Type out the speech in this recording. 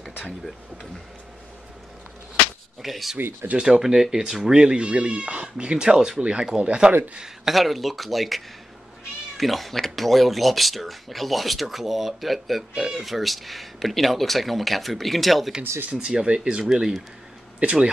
Like a tiny bit open. Okay, sweet. I just opened it. It's really, really, you can tell it's really high quality. I thought it would look like, you know, like a broiled lobster, like a lobster claw at first. But, you know, it looks like normal cat food. But you can tell the consistency of it is really, it's really